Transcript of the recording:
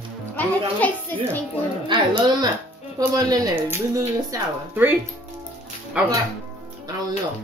I have to taste this pink one. All right, load them up. Put one in there. We losing sour. 3? Okay. I don't know.